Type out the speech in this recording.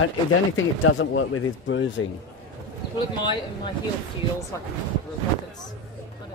The only thing it doesn't work with is bruising. Well, my heel feels like it's.